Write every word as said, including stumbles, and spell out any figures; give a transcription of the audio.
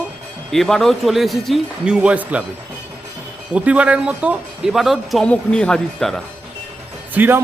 এবারও চলে এসেছি নিউ বয়েজ ক্লাবে। প্রতিবারের মতো এবারও চমক নিয়ে হাজির তারা। শ্রীরাম।